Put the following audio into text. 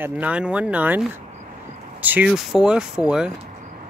At 919-244.